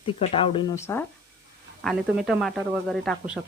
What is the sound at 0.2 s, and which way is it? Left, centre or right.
Speech, centre.